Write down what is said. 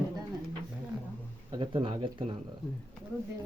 Agattana, agattana.